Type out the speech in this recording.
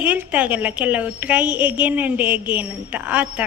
ಹೇಳ್ತಾರಲ್ಲ ಕೆಲವು, try again and again ಅಂತ, ಆ ಥರ.